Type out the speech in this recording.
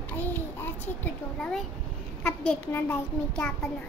अरे ऐसे तो जोड़ा है। अब देखना डाइट में क्या बना।